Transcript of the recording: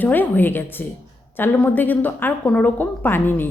ঝরে হয়ে গেছে। চালের মধ্যে কিন্তু আর কোনো রকম পানি নেই।